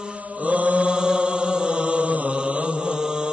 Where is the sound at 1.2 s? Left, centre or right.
Right.